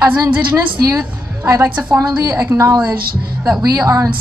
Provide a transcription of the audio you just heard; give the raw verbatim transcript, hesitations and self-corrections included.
As an Indigenous youth, I'd like to formally acknowledge that we are on.